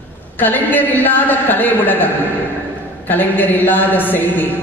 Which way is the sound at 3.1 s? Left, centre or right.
Left.